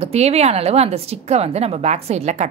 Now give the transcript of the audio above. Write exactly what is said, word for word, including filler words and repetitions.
தேவையான அளவு அந்த ஸ்டிக்கை வந்து நம்ம பேக் சைடில் கட்.